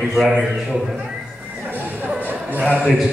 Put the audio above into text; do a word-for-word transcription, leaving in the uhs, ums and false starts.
You brought your children. You don't have to.